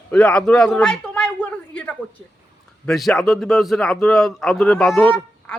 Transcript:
ওই আদরে আদরে। তোমায় উয়ার ইয়েটা করছে। বেশি আদর দিবা হচ্ছে না, আদরে আদরে বাদর।